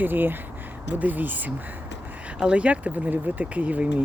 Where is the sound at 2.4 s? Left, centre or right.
Centre.